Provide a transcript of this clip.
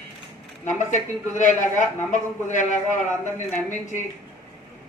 నమ్మశక్యం కుదిరేలాగా, నమ్మకం కుదిరేలాగా వాళ్ళందరినీ నమ్మించి.